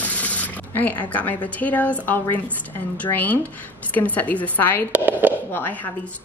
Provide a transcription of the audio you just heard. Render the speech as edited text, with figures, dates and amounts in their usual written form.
All right, I've got my potatoes all rinsed and drained. I'm just gonna set these aside while I have these